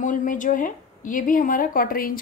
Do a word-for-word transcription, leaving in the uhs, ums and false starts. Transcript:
Whole में जो है ये भी हमारा क्वार्टर इंच।